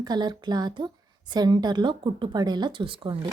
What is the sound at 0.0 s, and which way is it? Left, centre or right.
Speech, centre.